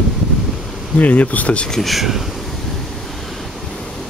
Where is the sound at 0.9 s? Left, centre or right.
Left.